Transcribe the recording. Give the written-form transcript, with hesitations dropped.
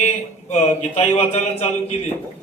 गीताई वाचायला चालू केली.